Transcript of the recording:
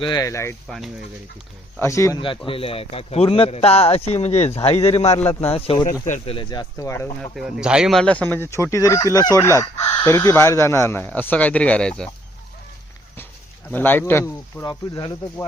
सगळं आहे, लाईट, पाणी वगैरे तिथे. पण घातलेलं आहे काय खर्च पूर्ण अशी म्हणजे झाई जरी मारलात ना शेवट तसंच करतले, जास्त वाढवणार तेव्हा ते. झाई मारला म्हणजे छोटी जरी पिल्लं सोडलात तरी ती बाहेर जाणार नाही, असं काहीतरी करायचं. मग लाईट प्रॉफिट झालं तर.